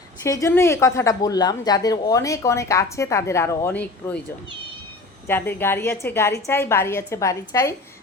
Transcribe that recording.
সেই জন্যই এই কথাটা বললাম, যাদের অনেক অনেক আছে তাদের আরও অনেক প্রয়োজন। যাদের গাড়ি আছে গাড়ি চাই, বাড়ি আছে বাড়ি চাই।